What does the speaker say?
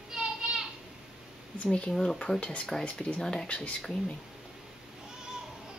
He's making little protest cries, but he's not actually screaming.